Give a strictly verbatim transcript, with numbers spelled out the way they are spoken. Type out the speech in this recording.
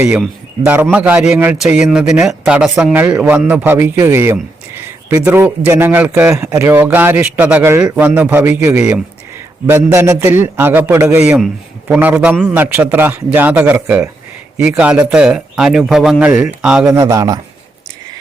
ധർമ്മകാര്യങ്ങൾ ചെയ്യുന്നതിന് തടസ്സങ്ങൾ വന്നു ഭവിക്കുകയും പിതൃജനങ്ങൾക്ക് രോഗാരിഷ്ടതകൾ വന്നു ഭവിക്കുകയും ബന്ധനത്തിൽ അകപ്പെടുകയും പുണർതം നക്ഷത്ര ജാതകർക്ക് ഈ കാലത്ത് അനുഭവങ്ങൾ ആകുന്നതാണ്.